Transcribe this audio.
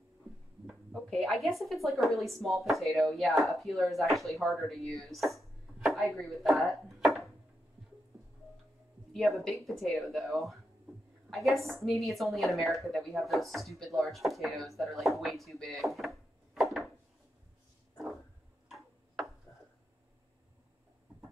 Okay, I guess if it's like a really small potato, yeah, a peeler is actually harder to use. I agree with that. If you have a big potato, though, I guess maybe it's only in America that we have those stupid large potatoes that are like way too big.